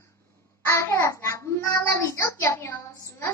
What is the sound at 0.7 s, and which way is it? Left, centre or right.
A child's voice, left.